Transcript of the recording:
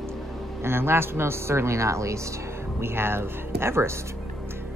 And then last but most certainly not least, we have Everest.